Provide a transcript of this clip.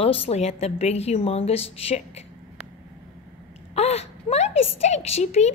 Closely at the big humongous chick. Ah, my mistake, Sheepy.